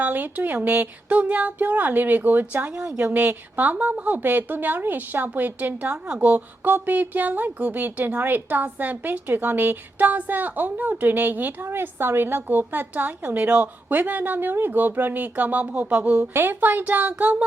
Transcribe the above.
လေးတွေ့ရုံနဲ့သူများပြောတာလေးတွေကိုကြားရရုံနဲ့ဘာမှမဟုတ်ပဲသူများတွေရှာဖွေတင်ထားတာကို copy ပြန်လိုက်ကူပြီးတင်ထားတဲ့တာဇန် page တွေကနေတာဇန်ဦးနှောက်တွေနဲ့ရေးထားတဲ့စာတွေလောက်ကိုဖတ်ထားရုံနဲ့တော့ဝေဖန်တာမျိုးတွေကို Brownie ကမှမဟုတ်ပါဘူး။အဲ fighter ကမှ